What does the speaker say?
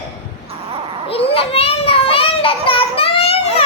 இல்ல, வேண்டாம் வேண்டாம் தாத்தா, வேண்டாம்.